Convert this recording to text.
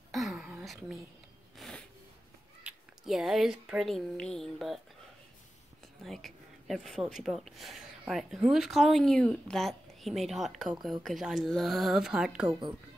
Oh, that's mean. Yeah, that is pretty mean, but, like, never floats your boat. Alright, who is calling you that he made hot cocoa? Because I love hot cocoa.